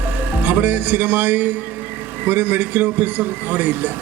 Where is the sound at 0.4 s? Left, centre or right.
Right.